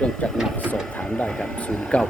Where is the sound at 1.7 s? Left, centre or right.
Centre.